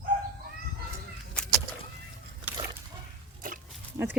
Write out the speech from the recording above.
আজকে।